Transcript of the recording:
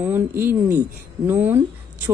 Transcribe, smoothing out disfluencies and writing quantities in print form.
नून ई नी, नून।